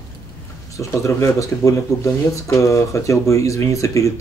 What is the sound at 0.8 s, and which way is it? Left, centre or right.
Speech, left.